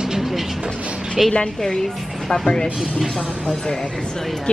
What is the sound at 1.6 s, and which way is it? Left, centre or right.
Speech, centre.